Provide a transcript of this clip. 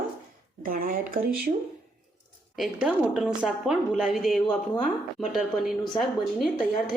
ધાણા એડ કરીશું. એકદમ હોટલનું શાક પણ ભૂલાવી દે એવું આપણું આ મટર પનીરનું શાક બનીને તૈયાર થઈ.